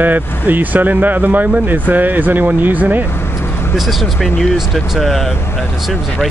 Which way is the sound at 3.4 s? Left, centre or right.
Left.